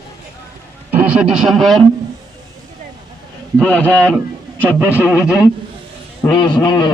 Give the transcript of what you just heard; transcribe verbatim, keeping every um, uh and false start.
তিরিশে ডিসেম্বর দু হাজার চব্বিশ ইংরেজি, রোজ মঙ্গল।